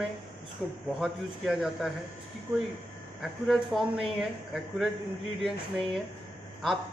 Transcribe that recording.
में इसको बहुत यूज़ किया जाता है। इसकी कोई एक्यूरेट फॉर्म नहीं है, एक्यूरेट इंग्रेडिएंट्स नहीं है। आप।